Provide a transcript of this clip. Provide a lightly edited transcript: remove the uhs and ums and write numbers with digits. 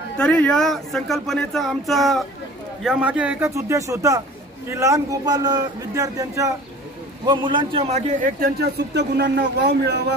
तरी या संकल्पनेचा आमचा यामागे एकच उद्देश होता की लहान गोपाल विद्यार्थ्यांच्या व मुलांच्या मागे एक त्यांच्या सुप्त गुणांना वाव मिळावा.